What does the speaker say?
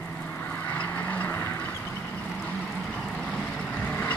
(no speech)